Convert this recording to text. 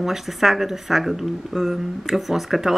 Esta saga, da saga do Afonso Catalão.